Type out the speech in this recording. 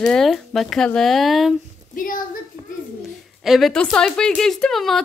Bakalım. Biraz da titizmiş. Evet, o sayfayı geçtim ama.